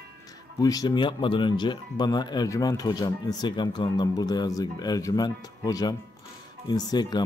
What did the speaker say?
Bu işlemi yapmadan önce bana Ercüment Hocam Instagram kanalından, burada yazdığı gibi Ercüment Hocam Instagram.